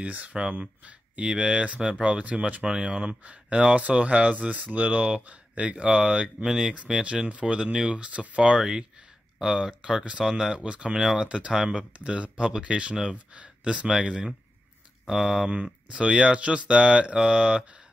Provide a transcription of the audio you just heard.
From eBay. I spent probably too much money on them. And it also has this little mini expansion for the new Safari Carcassonne that was coming out at the time of the publication of this magazine. So yeah, it's just that.